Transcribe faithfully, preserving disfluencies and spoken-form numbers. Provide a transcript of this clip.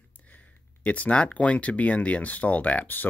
It's not going to be in the installed apps. So